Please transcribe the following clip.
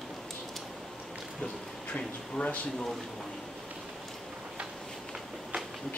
Because of transgressing over the land. We